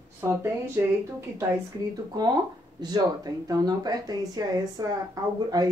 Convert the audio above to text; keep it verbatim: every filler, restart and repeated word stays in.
Só tem jeito que está escrito com J, então não pertence a, essa, a